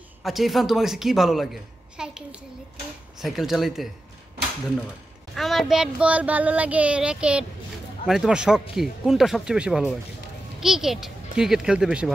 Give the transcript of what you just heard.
আচ্ছা ইরফান, তোমার কাছে কি ভালো লাগে? সাইকেল চালাতে। সাইকেল চালাইতে। ধন্যবাদ। আমার ব্যাট বল ভালো লাগে, র্যাকেট। মানে তোমার শখ কি, কোনটা সবচেয়ে বেশি ভালো লাগে? ক্রিকেট। ক্রিকেট খেলতে বেশি ভালো।